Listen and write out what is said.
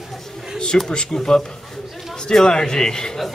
Super Scoop Up. Steel Energy.